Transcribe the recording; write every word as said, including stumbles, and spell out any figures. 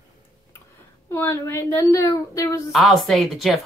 Well, anyway, then there there was. I'll say the Jeff.